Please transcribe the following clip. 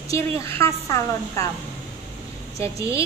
Ciri khas salon kamu. Jadi